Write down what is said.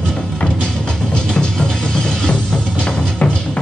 (no speech)